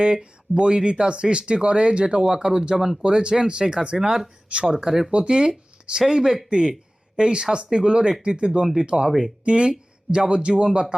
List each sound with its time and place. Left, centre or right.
0.0 s speech: right
2.2 s speech: right
6.1 s speech: centre
6.5 s speech: right
8.6 s speech: centre
9.5 s speech: right